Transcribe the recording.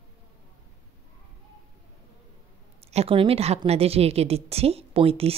এখন আমি ঢাকনা দিয়ে ঢেকে দিচ্ছি 35।